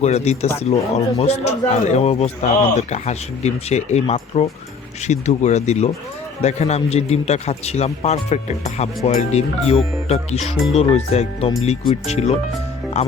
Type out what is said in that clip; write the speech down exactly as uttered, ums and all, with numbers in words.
করে দিতেছিল অলমোস্ট। আর এ অবস্থা আমাদেরকে হাঁসের ডিম সে এই মাত্র সিদ্ধ করে দিল। দেখেন, আমি যে ডিমটা খাচ্ছিলাম, পারফেক্ট একটা হাফ বয়েল ডিম, ইয়োকটা কি সুন্দর হয়েছে, একদম লিকুইড ছিল।